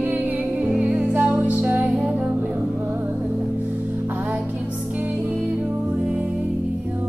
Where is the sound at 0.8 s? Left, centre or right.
Right.